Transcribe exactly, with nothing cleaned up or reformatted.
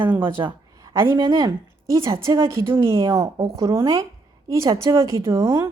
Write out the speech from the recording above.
하는 거죠. 아니면은 이 자체가 기둥이에요. 어, 그러네? 이 자체가 기둥.